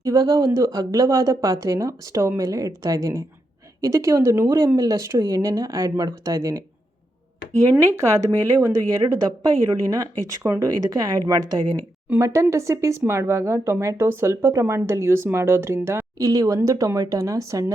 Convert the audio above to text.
ಇವಾಗ ಒಂದು ಅಗ್ಲವಾದ ಪಾತ್ರೆನ ಸ್ಟವ್ ಮೇಲೆ ಇಡ್ತಾ ಇದ್ದೀನಿ. ಇದಕ್ಕೆ ಒಂದು 100 ml ಅಷ್ಟು ಎಣ್ಣೆನ ಆ್ಯಡ್ ಮಾಡ್ಕೊತಾ ಇದ್ದೀನಿ. ಎಣ್ಣೆ ಕಾದ ಮೇಲೆ ಒಂದು 2 ದಪ್ಪ ಈರುಳ್ಳಿನ ಹೆಚ್ಕೊಂಡು ಇದಕ್ಕೆ ಆ್ಯಡ್ ಮಾಡ್ತಾ ಇದ್ದೀನಿ. ಮಟನ್ ರೆಸಿಪೀಸ್ ಮಾಡುವಾಗ ಟೊಮೆಟೊ ಸ್ವಲ್ಪ ಪ್ರಮಾಣದಲ್ಲಿ ಯೂಸ್ ಮಾಡೋದ್ರಿಂದ ಇಲ್ಲಿ ಒಂದು ಟೊಮೆಟೊನ ಸಣ್ಣ.